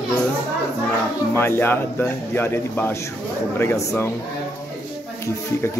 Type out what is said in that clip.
Na Malhada de Areia de Baixo, congregação que fica aqui.